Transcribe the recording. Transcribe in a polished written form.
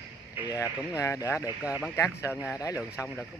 Thì cũng đã được bắn cát sơn đáy lường xong rồi các.